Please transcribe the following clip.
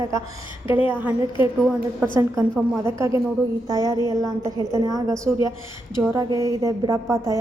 ಗೆಳೆಯ, 100ಕ್ಕೆ 200% ಕನ್ಫರ್ಮ್, ಅದಕ್ಕಾಗಿ ನೋಡು ಈ ತಯಾರಿ ಎಲ್ಲ ಅಂತ ಹೇಳ್ತಾನೆ. ಆಗ ಸೂರ್ಯ ಜೋರಾಗೇ ಇದೆ ಬಿಡಪ್ಪ.